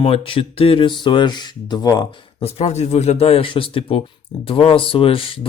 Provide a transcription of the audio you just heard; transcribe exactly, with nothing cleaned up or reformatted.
чотири два. Насправді виглядає щось типу два.